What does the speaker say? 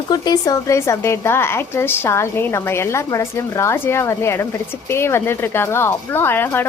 குட்டி surprise update தான். Actress Shalini நம்ம எல்லார் மனசுலையும் ராஜையா வந்து இடம் பிடிச்சிக்கிட்டே வந்துட்டு இருக்காங்க. அவ்வளோ அழகான